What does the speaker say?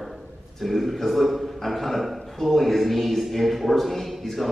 To move, because look, I'm kind of pulling his knees in towards me. He's gonna